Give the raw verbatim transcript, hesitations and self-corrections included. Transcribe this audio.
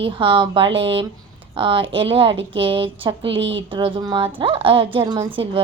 ಬಳೆ, ಎಲೆ ಅಡಿಕೆ, ಚಕ್ಲಿ ಇಟ್ಟಿರೋದು ಮಾತ್ರ ಜರ್ಮನ್ ಸಿಲ್ವರ್.